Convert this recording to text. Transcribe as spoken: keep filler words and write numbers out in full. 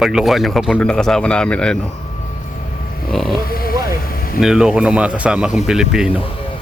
Paglokohan yung Hapon doon na kasama namin, ayun oh. Oo. Niloloko ng mga kasama kong Pilipino.